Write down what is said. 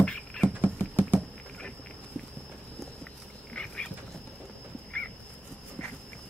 (no speech)